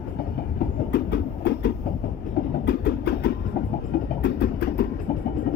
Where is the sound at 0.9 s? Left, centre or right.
Left.